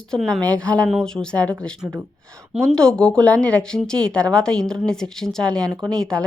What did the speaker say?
మేఘాలను చూశాడు కృష్ణుడు. ముందు గోకులాన్ని రక్షించి తర్వాత ఇంద్రుడిని శిక్షించాలి అనుకుని తల.